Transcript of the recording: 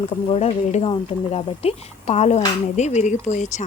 కూడా వేడిగా ఉంటుంది కాబట్టి పాలు అనేది విరిగిపోయే.